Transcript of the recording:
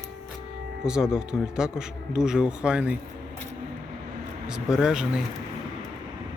Позаду автомобіль також дуже охайний, збережений.